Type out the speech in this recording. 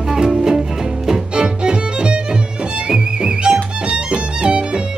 (no speech)